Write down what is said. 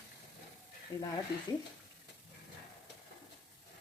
ఇలాగా తీసి.